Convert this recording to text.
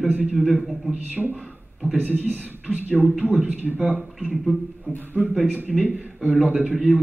Placer l'équipe de dev en condition pour qu'elle saisisse tout ce qu'il y a autour et tout ce qui n'est pas, tout ce qu'on peut ne pas exprimer lors d'ateliers.